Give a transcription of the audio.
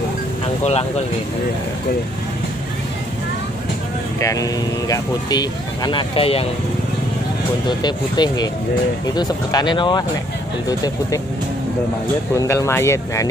Angkul-angkul gitu. Iya, angkul. Dan nggak putih, kan ada yang buntutnya putih nggih. Itu sebutannya napa, Mas, nek buntutnya putih? Buntel mayit. Buntel mayit. Nah, ini.